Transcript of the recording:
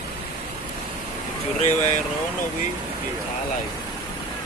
Jujure wae rono kuwi iki salah iki.